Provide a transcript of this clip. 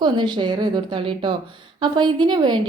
ഒന്ന് ഷെയർ ചെയ്ത് കൊടുത്താളി കേട്ടോ. അപ്പോൾ ഇതിന് വേണ്ടി.